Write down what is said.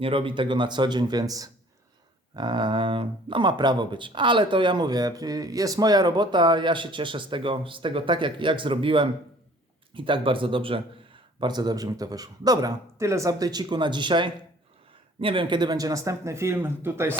Nie robi tego na co dzień, więc no ma prawo być. Ale to ja mówię, jest moja robota, ja się cieszę z tego tak jak zrobiłem i tak bardzo dobrze mi to wyszło. Dobra, tyle z update'iku na dzisiaj. Nie wiem, kiedy będzie następny film. Tutaj.